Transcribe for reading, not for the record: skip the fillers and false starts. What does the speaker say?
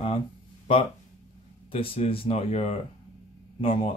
But this is not your normal